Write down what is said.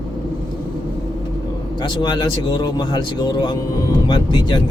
Kaso nga lang siguro mahal siguro ang monthly dyan.